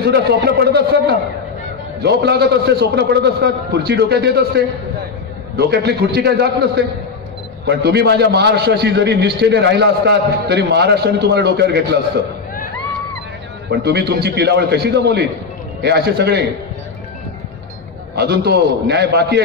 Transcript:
सुद्धा स्वप्न पडत असतात ना, झोप लागत असते, स्वप्न पडत असतात, खुर्ची डोक्यात येत असते, डोक्यातली खुर्ची काय जात नसते. पण तुम्ही माझ्या महाराष्ट्राशी जरी निष्ठेने राहिला असतात तरी महाराष्ट्राने तुम्हाला डोक्यावर घेतलं असतं. पण तुम्ही तुमची पिलावळ कशी जमवली हे असे सगळे अजून तो न्याय बाकी आहे.